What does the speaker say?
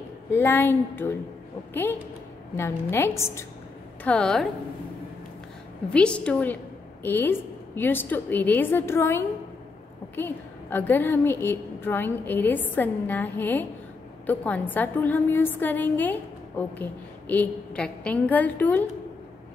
Line tool. Okay, now next, third, which tool is used to erase a drawing? Okay, अगर हमें drawing erase करना है तो कौन सा टूल हम यूज़ करेंगे? Okay, A rectangle tool.